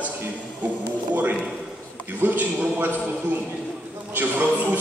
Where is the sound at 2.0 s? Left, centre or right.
Right.